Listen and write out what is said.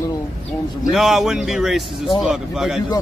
Little forms of No, I wouldn't be racist as fuck if I got.